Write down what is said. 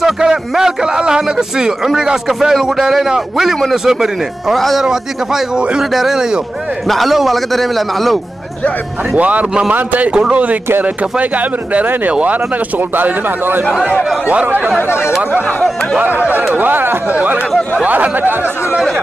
Kale meel kale Allaha naga siiyo cumrigaas kafeey lagu dheeraynaa weli mana soo marine. Hore adeerow, haddii kafayga uu cimri dheeraynayo, maclow baa laga dareemi lahaa, maclow. Waar ma maantay kudhuudii keenay kafayga cimri dheeraynaya? Waar annaga shuquldaalinimaha noolay. Waar waar waar annaga.